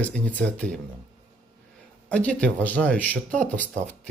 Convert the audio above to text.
Безініціативним. А діти вважають, що тато став.